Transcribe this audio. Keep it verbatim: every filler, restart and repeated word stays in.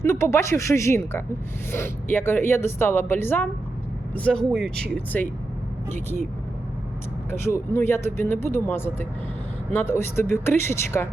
Ну, побачив, що жінка. Я, я достала бальзам, загоюючий цей, який, кажу: "Ну, я тобі не буду мазати. На, ось тобі кришечка".